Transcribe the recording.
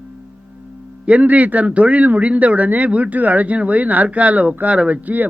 என்று தன் தொழில் முடிந்தவுடனே வீட்டுக்கு அழைச்சின்னு போய் நாற்கால உட்கார வச்சு.